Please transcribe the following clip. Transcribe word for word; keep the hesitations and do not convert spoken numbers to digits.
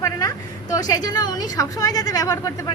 পারে না, তো সেই জন্য উনি সবসময় যাতে ব্যবহার করতে পারে।